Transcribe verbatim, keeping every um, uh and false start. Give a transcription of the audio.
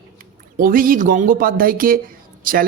অভিজিৎ গঙ্গোপাধ্যায়কে চ্যালেঞ্জ।